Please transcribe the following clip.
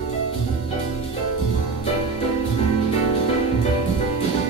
(no speech)